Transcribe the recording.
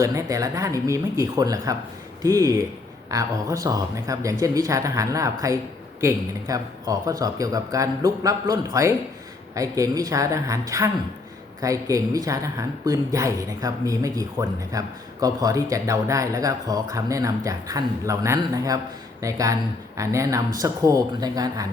ในแต่ละด้านนี่มีไม่กี่คนแหละครับ ที่ออกข้อสอบนะครับ อย่างเช่นวิชาทหารราบใครเก่งนะครับ ออกข้อสอบเกี่ยวกับการลุกรับล้นถอย ใครเก่งวิชาทหารช่าง ใครเก่งวิชาทหารปืนใหญ่นะครับ มีไม่กี่คนนะครับ ก็พอที่จะเดาได้แล้วก็ขอคำแนะนำจากท่านเหล่านั้นนะครับ ในการแนะนำ scope ในการอ่าน